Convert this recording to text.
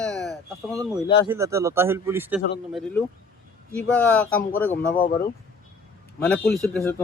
কাষ্টমাৰজন মহিলা আছিল, তাতে লতাশিল পুলিচ ষ্টেচনত নমাই দিলোঁ। কিবা কাম কৰে গম নাপাওঁ বাৰু, মানে পুলিচৰ ড্ৰেছত।